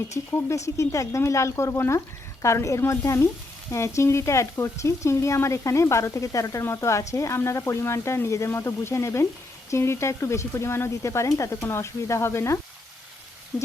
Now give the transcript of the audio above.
খুব বেশি কিন্তু একদমই লাল করব না, কারণ এর মধ্যে আমি চিংড়িটা অ্যাড করছি। চিংড়ি আমার এখানে 12 থেকে 13টার মতো আছে। আপনারা পরিমাণটা নিজেদের মতো বুঝে নেবেন। চিংড়িটা একটু বেশি পরিমাণও দিতে পারেন, তাতে কোনো অসুবিধা হবে না।